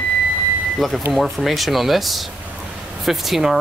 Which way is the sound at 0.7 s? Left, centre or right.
Centre.